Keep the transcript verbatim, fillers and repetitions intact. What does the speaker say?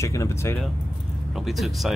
Chicken and potato. Don't be too excited.